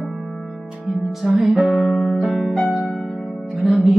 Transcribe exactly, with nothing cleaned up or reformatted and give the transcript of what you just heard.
In time, when I need.